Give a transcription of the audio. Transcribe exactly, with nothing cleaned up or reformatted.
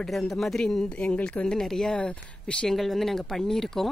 அந்த மாதிரி எங்களுக்கு வந்து நிறைய விஷயங்கள் வந்து நாங்கள் பண்ணியிருக்கோம்.